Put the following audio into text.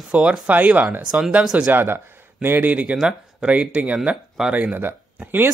45 ആണ് സ്വന്തം സുജാത നേടിയിരിക്കുന്ന റേറ്റിംഗ് എന്ന് പറയുന്നത്. ഇനി.